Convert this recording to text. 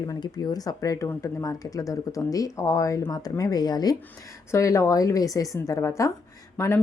మనకి pure separate ఉంటుంది, మార్కెట్లో దొరుకుతుంది. ఆయిల్ మాత్రమే వేయాలి. సో ఇలా ఆయిల్ వేసేసిన తర్వాత మనం